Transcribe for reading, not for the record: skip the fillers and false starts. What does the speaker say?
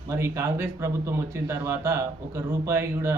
మరి కాంగ్రెస్ ప్రభుత్వం వచ్చిన తర్వాత ఒక రూపాయి కూడా.